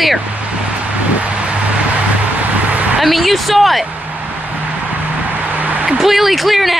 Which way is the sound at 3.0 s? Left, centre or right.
Centre.